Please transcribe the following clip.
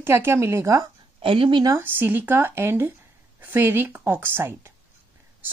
क्या क्या मिलेगा? Alumina, silica and ferric oxide.